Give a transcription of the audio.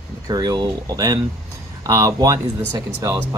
Mercurial, all them. White is the second spell.